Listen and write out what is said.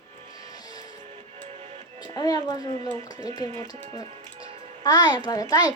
Чому я можу на кліпі бути? А, я пам'ятаю.